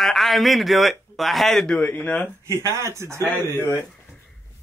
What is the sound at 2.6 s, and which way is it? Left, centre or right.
Speech, right.